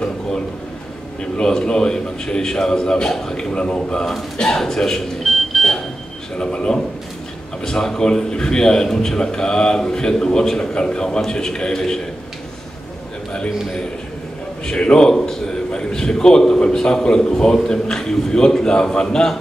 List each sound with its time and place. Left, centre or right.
1.4 s a man's voice: centre
6.3 s a man's voice: centre
14.7 s a man's voice: centre